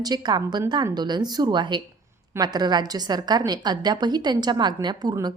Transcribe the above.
काम बंद आंदोलन सुरू आहे. मात्र राज्य सरकारने अद्यापही त्यांच्या मागण्या पूर्ण.